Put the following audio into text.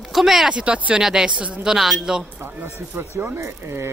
Com'è la situazione adesso, Donaldo? La situazione è